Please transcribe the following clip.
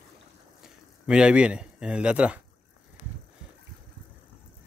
Mira, ahí viene, en el de atrás.